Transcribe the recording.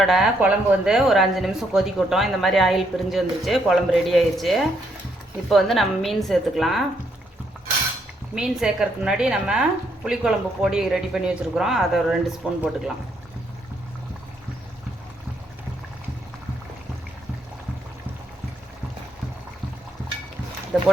குழம்பு வந்து ஒரு 5 நிமிஷம் கொதிக்கட்டும். இந்த மாதிரி ஆயில் பிரிஞ்சு வந்துருச்சு. குழம்பு ரெடி ஆயிடுச்சு. இப்போ வந்து நம்ம மீன் சேர்த்துக்கலாம். மீன் சேர்க்கறதுக்கு முன்னாடி நம்ம புளிக்குழம்பு பொடி ரெடி பண்ணி வச்சுருக்குறோம். அதை ஒரு 2 ஸ்பூன் போட்டுக்கலாம். இந்த